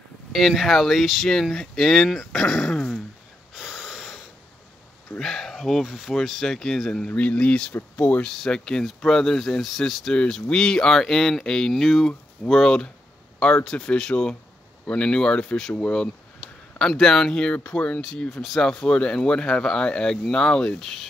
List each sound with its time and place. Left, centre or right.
0.3 s speech: centre
3.5 s wheeze: centre
5.2 s speech: centre
7.1 s speech: left
8.2 s speech: centre
10.1 s speech: centre